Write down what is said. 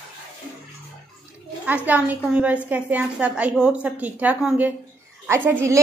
अस्सलाम वालेकुम व्यूअर्स, कैसे हैं आप सब? I hope सब ठीक ठाक होंगे। अच्छा जी।